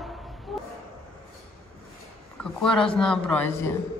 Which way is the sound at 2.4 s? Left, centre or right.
Centre.